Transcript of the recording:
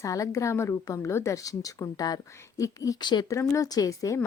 సాలగ్రామ రూపంలో దర్శించుకుంటారు. ఈ క్షేత్రంలో చేసే.